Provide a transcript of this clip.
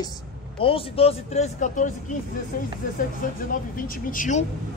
11, 12, 13, 14, 15, 16, 17, 18, 19, 20, 21.